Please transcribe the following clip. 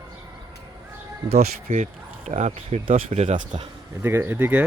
10 fit, 8 fit, 10 ফিটের রাস্তা। এদিকে এদিকে।